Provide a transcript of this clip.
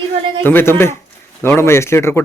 ತುಂಬಿ ತುಂಬಿ ನೋಡಮ್ಮ, ಎಷ್ಟು ಲೀಟ್ರ್.